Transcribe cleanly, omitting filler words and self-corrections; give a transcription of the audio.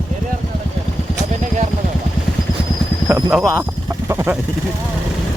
എന്നാ വാ.